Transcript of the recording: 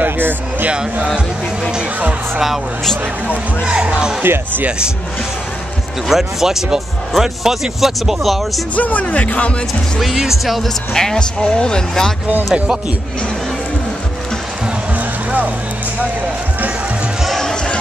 Out here. Yeah, they'd be called flowers. They'd be called red flowers. Yes, yes. The red flexible, red fuzzy flexible flowers. Can someone in the comments please tell this asshole to not call him? Hey, fuck you. No, I'm not gonna.